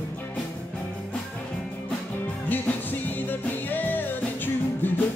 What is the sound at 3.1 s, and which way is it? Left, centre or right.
Music, left.